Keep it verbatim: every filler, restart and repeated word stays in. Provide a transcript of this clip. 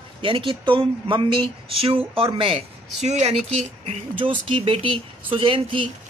यानी कि तुम, मम्मी, शिव और मैं। शिव यानी कि जो उसकी बेटी सुजैन थी।